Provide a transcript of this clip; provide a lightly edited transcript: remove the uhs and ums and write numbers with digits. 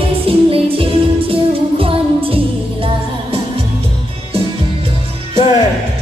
心里悄悄款起来。对。